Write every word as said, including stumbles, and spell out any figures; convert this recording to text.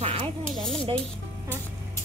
Phải thôi để mình đi ha.